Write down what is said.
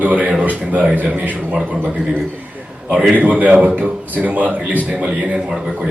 1.5-2 ವರ್ಷದಿಂದ ಈ ಜರ್ನಿ ಶುರು ಮಾಡ್ಕೊಂಡು ಬಂದಿದ್ದೀವಿ. ಅವ್ರು ಹೇಳಿದ ಒಂದೇ, ಅವತ್ತು ಸಿನಿಮಾ ರಿಲೀಸ್ ಟೈಮಲ್ಲಿ ಏನೇನು ಮಾಡಬೇಕು.